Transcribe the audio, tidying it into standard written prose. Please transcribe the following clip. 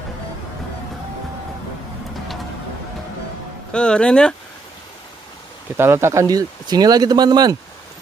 Keren ya. Kita letakkan di sini lagi teman-teman.